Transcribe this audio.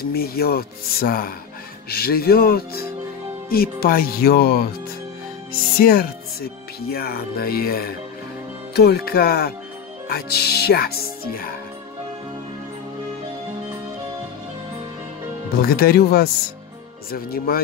Смеется, живет и поет, сердце пьяное только от счастья. Благодарю вас за внимание.